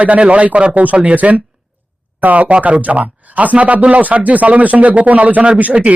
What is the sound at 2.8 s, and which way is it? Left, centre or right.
Speech, right.